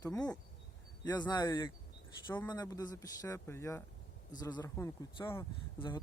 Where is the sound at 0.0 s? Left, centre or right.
Centre.